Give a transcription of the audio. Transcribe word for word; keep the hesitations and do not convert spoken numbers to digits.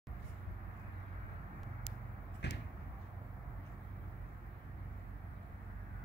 (no speech)